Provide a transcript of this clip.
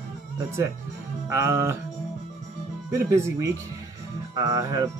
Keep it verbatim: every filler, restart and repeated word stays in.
That's it. Uh, been a busy week. Uh, I had a